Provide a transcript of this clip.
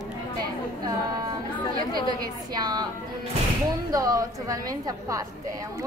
Beh, io credo che sia un mondo totalmente a parte, è un